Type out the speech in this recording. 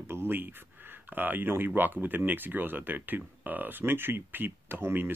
Believe. You know he rocking with them Nixie girls out there too. So make sure you peep the homie.